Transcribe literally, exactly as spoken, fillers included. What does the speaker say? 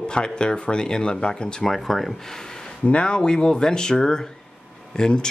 Pipe there for the inlet back into my aquarium. Now we will venture into